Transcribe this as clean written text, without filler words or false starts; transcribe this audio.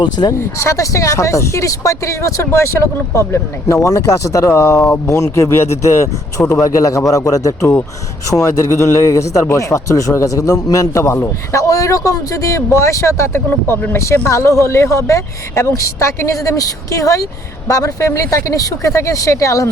বলছিলেন? 27 থেকে 28, 30, 35 বছর বয়স হলে কোনো প্রবলেম নাই। না, অনেকে আছে তার বোনকে বিয়ে দিতে, ছোট ভাইকে লেখাপড়া করাতে একটু সময় দীর্ঘদিন লেগে গেছে, তার বয়স 45 হয়ে গেছে, কিন্তু মেনটা ভালো। না, ওই রকম যদি বয়স হয় তাতে কোনো প্রবলেম নেই, সে ভালো হলে হবে এবং তাকে নিয়ে যদি আমি সুখী হই বা আমার ফ্যামিলি তাকে নিয়ে সুখে থাকে, সেটা।